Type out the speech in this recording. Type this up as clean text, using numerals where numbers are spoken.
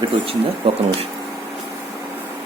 వచ్చిందా? ఒక్క నిమిషం.